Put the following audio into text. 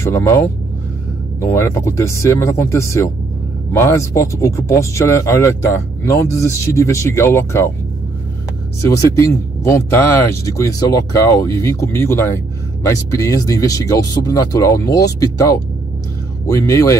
Na mão, não era para acontecer, mas aconteceu. Mas o que eu posso te alertar, não desistir de investigar o local. Se você tem vontade de conhecer o local e vir comigo na experiência de investigar o sobrenatural no hospital, o e-mail é